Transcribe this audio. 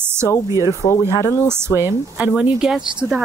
So beautiful. We had a little swim, and when you get to that